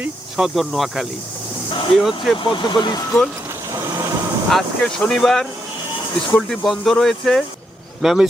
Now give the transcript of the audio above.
সদর নোয়াখালী। এই হচ্ছে পদ্মকলি স্কুল। আজকে শনিবার, স্কুলটি বন্ধ রয়েছে। ম্যাম।